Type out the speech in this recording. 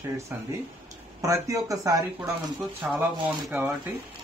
Shades అండి. ప్రతి ఒక్క శారీ కూడా మనకు చాలా బాగుంది కాబట్టి.